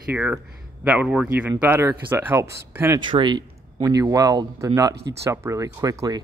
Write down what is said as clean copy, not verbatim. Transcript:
Here, that would work even better because that helps penetrate when you weld. The nut heats up really quickly.